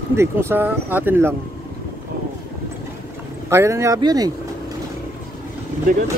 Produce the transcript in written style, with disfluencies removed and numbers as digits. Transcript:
Hindi, kung sa atin lang. Oo. Kaya na ni Abby yan eh. Hindi.